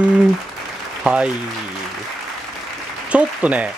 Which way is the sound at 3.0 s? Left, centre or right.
Right.